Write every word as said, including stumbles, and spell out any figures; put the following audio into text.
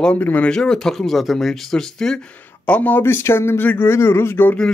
Bir menajer ve takım zaten Manchester City. Ama biz kendimize güveniyoruz. Gördüğünüz